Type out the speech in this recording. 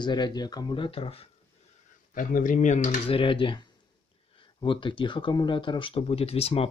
Заряде аккумуляторов, одновременном заряде вот таких аккумуляторов, что будет весьма